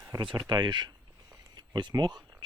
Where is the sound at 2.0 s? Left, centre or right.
Right.